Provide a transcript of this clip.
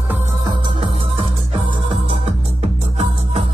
(no speech)